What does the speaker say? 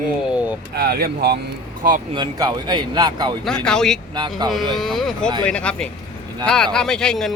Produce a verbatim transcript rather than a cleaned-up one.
อ่าเลี่ยมทองครอบเงินเก่าเอ้ยหน้าเก่าอีก หน้าเก่าอีก หน้าเก่าด้วย อืมครบเลยนะครับนี่ หน้าเก่า ถ้าถ้าไม่ใช่เงิน